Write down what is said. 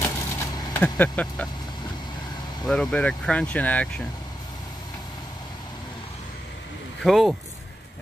A little bit of crunching action. Cool.